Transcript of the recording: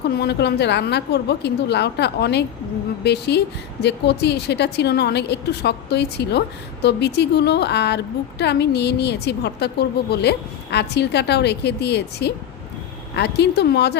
মনে করলাম যে রান্না করব, কিন্তু লাউটা অনেক বেশি যে কচি সেটা ছিল না, অনেক একটু শক্তই ছিল। তো বিচিগুলো আর বুকটা আমি নিয়ে নিয়েছি ভর্তা করব বলে, আর ছিলকাটাও রেখে দিয়েছি। কিন্তু মজা।